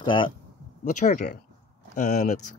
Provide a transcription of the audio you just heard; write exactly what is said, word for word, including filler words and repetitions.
Got the charger, and it's